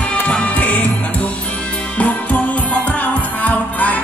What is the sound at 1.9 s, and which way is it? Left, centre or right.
Music, left.